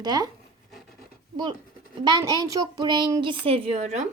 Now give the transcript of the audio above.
Ben en çok bu rengi seviyorum.